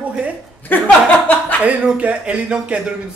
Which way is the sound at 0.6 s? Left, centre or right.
Left.